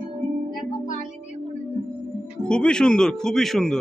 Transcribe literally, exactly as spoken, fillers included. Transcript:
খুবই সুন্দর, খুবই সুন্দর।